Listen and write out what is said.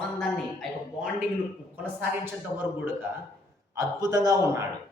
సంబంధాన్ని, ఆ యొక్క బాండింగ్ను కొనసాగించేంత వరకు కూడా అద్భుతంగా ఉన్నాడు.